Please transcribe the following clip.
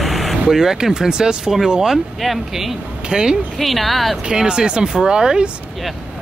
What do you reckon, Princess? Formula One? Yeah, I'm keen. Keen? Keen as. Keen to see some Ferraris? Yeah.